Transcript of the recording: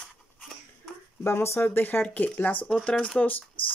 Vamos a dejar que las otras dos